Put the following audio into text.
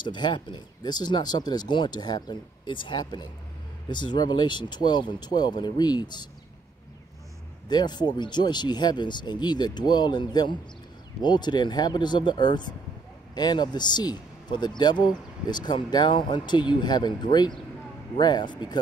Of happening. This is not something that's going to happen. It's happening. This is Revelation 12:12, and it reads, "Therefore rejoice, ye heavens, and ye that dwell in them. Woe to the inhabitants of the earth and of the sea, for the devil is come down unto you, having great wrath, because